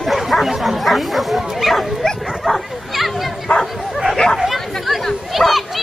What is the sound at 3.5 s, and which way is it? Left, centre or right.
Bow-wow, left.